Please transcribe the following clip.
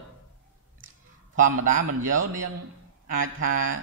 ធម្មតាមិនយកនាងអាចថា។